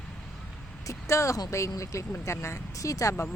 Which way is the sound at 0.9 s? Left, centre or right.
Left.